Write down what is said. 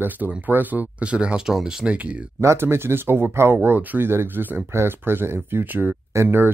That's still impressive, considering how strong this snake is. Not to mention this overpowered world tree that exists in past, present, and future, and nourished.